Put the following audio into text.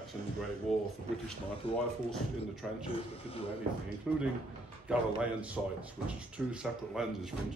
In the Great War for British sniper rifles in the trenches that could do anything, including Galilean sights, which is two separate lenses for